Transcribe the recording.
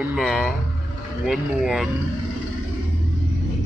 Na 11.